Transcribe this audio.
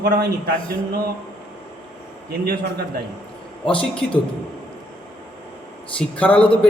করা হয়নি, তার জন্য কেন্দ্রীয় সরকার দায়ী। অশিক্ষিত তো, শিক্ষার আলো তো।